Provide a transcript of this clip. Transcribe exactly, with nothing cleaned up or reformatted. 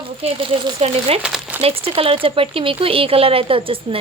Booking అయితే చేసేసుకోండి friends. Next colour వచ్చేప్పటికి మీకు ఈ కలర్ అయితే వచ్చేస్తుంది.